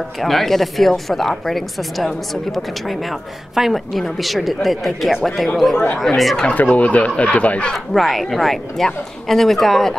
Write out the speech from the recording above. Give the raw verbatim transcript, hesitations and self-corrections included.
Um, Nice. Get a feel for the operating system so people can try them out. Find what, you know, be sure that, that they get what they really want. And they get comfortable with the uh, device. Right, right, yeah. And then we've got